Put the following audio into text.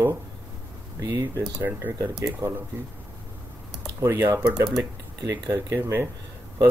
भी सेंटर करके कॉलम की, और यहाँ पर डबल क्लिक करके मैं।